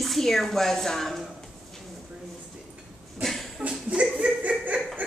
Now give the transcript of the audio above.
Here was Breadstick.